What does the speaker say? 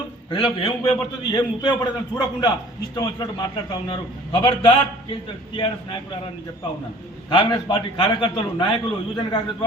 ప్రజలకు ఏం ఉపయోగపడుతుంది, ఏం ఉపయోగపడుతుందని చూడకుండా ఇష్టం వచ్చినట్టు మాట్లాడుతూ ఉన్నారు. ఖబర్దార్ టీఆర్ఎస్ నాయకులారా అని చెప్తా ఉన్నాను. కాంగ్రెస్ పార్టీ కార్యకర్తలు, నాయకులు, యువజన కాంగ్రెస్.